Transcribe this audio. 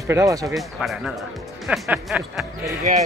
¿Esperabas o qué? Para nada.